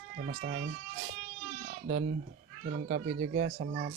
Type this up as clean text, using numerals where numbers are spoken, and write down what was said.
5,5 in, dan dilengkapi juga sama.